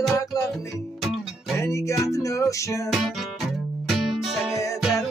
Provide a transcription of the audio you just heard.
Like loving me, and you got the notion. Second that.